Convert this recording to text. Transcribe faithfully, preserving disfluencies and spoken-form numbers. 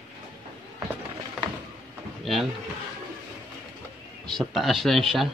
Yan. Sa taas lang siya.